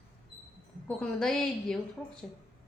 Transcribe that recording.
કોકને દઈ દે એવું થોડુંક છે.